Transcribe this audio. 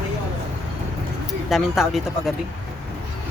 Daming tao dito paggabi.